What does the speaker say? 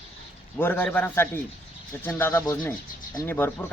गोरगरिबांसाठी सचिनदादा भोजने यांनी भरपूर.